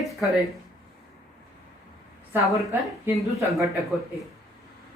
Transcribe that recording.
खरे. सावरकर हिंदू संघटक होते.